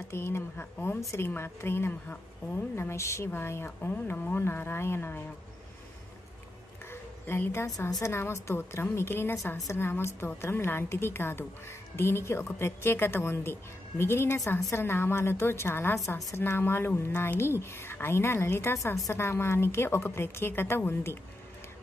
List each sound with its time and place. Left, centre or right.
0.1 s a woman's voice: left
6.9 s a sound: left
8.0 s a woman's voice: left
19.1 s a woman's voice: left